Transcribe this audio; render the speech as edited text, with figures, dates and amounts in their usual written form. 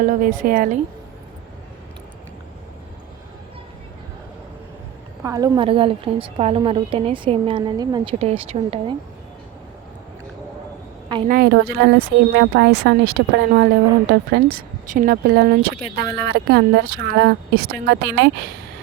వేసేయాలి. పాలు మరగాలి ఫ్రెండ్స్. పాలు మరిగితేనే సేమియా అనేది మంచి టేస్ట్ ఉంటుంది. అయినా ఈ రోజులలో సేమియా పాయసాన్ని ఇష్టపడని వాళ్ళు ఎవరు ఉంటారు ఫ్రెండ్స్? చిన్న పిల్లల నుంచి పెద్దవాళ్ళ వరకు అందరూ చాలా ఇష్టంగా తినే.